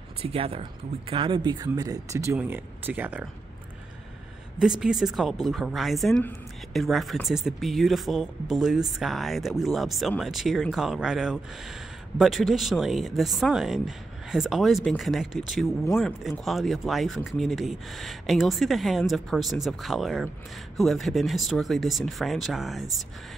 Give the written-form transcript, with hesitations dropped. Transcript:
Together, but we gotta be committed to doing it together. This piece is called Blue Horizon. It references the beautiful blue sky that we love so much here in Colorado. But traditionally, the sun has always been connected to warmth and quality of life and community. And you'll see the hands of persons of color who have been historically disenfranchised.